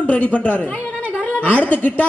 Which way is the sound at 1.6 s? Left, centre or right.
Left.